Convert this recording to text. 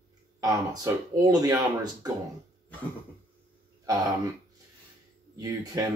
Armor. So all of the armor is gone. You can